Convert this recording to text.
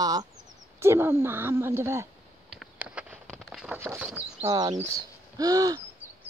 Dim ond mam, ond ife. Ond.